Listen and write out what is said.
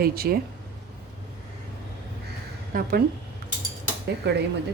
घ्यायची आहे. तर आपण ते कढईमध्ये.